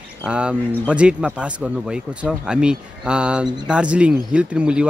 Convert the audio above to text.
बजेटमा पास गर्नुभएको छ। हामी दार्जिलिङ हिल तृणमूल युवा।